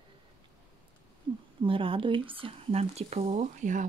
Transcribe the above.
Мы радуемся, нам тепло. Я